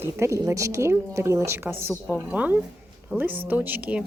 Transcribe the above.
І тарілочки, тарілочка супова, листочки.